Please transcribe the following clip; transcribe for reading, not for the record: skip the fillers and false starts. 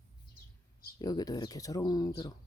여기도 이렇게 조롱조롱.